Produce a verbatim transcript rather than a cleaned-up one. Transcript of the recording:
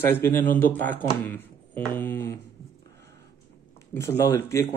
Size viene en un pack con un, un soldado del pie.